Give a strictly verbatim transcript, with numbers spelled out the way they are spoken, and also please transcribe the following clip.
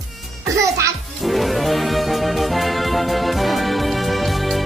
Sakit.